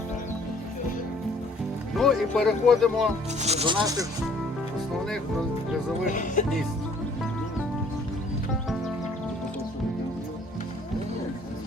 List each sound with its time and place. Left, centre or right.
2.0 s speech: centre
3.4 s speech: centre
6.1 s speech: centre